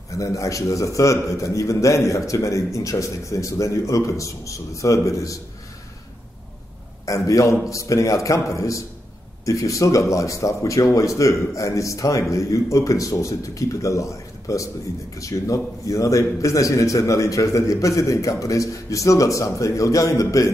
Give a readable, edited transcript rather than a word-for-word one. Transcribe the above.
And then actually there's a third bit, and even then you have too many interesting things, so then you open source. So the third bit is, and beyond spinning out companies, if you've still got live stuff, which you always do, and it's timely, you open source it to keep it alive, the person, because you're not the business units are not interested, you're busy in companies, you've still got something, you'll go in the bin.